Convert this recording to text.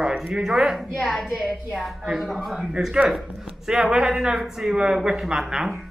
Did you enjoy it? Yeah, I did. Yeah, that was a lot of fun. It was good. So yeah, we're heading over to Wicker Man now.